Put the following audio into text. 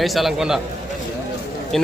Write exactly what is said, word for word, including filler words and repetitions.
Mahesh Alankonda.